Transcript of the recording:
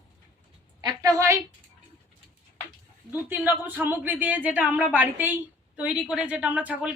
একটা হয় 2-3 রকম সামগ্রী দিয়ে, যেটা আমরা বাড়িতেই তৈরি করে, যেটা আমরা ছাগল।